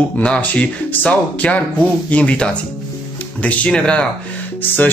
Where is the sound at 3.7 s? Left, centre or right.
Centre.